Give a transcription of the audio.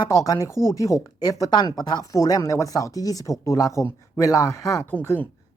มาต่อกันในคู่ที่ 6 เอฟเวอร์ตันปะทะฟูแล่มในวันเสาร์ที่ 26 ตุลาคม เวลา 5 ทุ่มครึ่ง